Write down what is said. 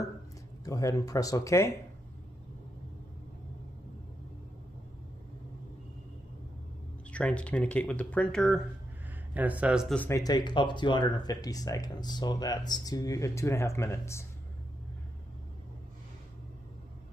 Go ahead and press OK. It's trying to communicate with the printer, and it says this may take up to 150 seconds, so that's 2.5 minutes.